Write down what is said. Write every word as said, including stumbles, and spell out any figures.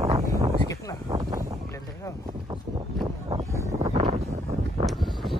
Skip na. Tender na.